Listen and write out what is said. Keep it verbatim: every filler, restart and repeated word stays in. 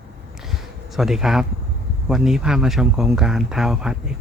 สวัสดีครับ วันนี้พามาชมโครงการทาวน์พลัสเอ็ก